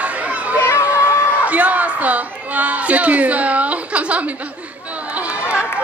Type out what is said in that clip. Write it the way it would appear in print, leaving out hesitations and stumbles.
귀여웠어. 와. 귀여웠어요. 감사합니다.